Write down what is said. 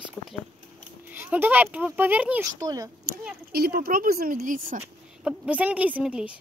Скутере. Ну давай, поверни, что ли. Или попробуй замедлиться. Замедлись, замедлись.